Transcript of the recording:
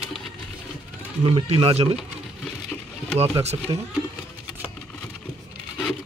में मिट्टी ना जमे, वो आप रख सकते हैं।